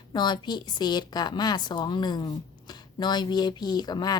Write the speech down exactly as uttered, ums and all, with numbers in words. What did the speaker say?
นอยพิเศษกะมาสองหนึ่ง นอย วี ไอ พี กะมา